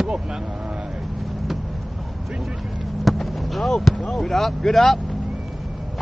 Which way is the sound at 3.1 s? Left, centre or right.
Centre.